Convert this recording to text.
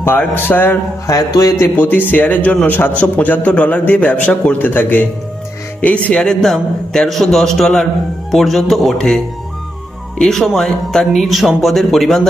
Berkshire হ্যাথওয়েতে প্রতি শেয়ারের জন্য $775 দিয়ে ব্যবসা করতে থাকে। এই শেয়ারের দাম $1310 পর্যন্ত ওঠে। এ সময় তার নিট সম্পদের পরিমাণ।